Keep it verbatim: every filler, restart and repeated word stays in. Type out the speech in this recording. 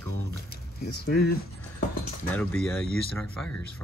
Gold. Yes, sir. And that'll be uh, used in our fires.